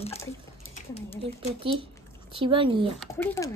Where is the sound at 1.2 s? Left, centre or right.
Centre.